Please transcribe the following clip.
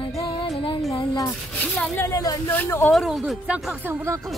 La la la la la la la la la la, ağır oldu. Sen kalk, sen buradan kalk.